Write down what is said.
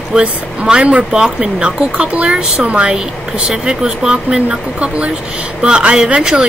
With mine were Bachmann knuckle couplers, so my Pacific was Bachmann knuckle couplers, but I eventually